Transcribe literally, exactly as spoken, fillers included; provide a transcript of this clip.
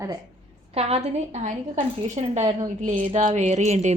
അതെ, കാതിന് ആ എനിക്ക് കൺഫ്യൂഷൻ ഉണ്ടായിരുന്നു ഇതിലേതാ വേറെ.